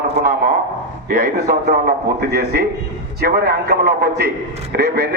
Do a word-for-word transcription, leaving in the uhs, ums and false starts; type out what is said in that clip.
అనుకున్నామో ఈ ఐదు సంవత్సరాల్లో పూర్తి చేసి చివరి అంకంలోకి వచ్చి రేపు ఎన్ని.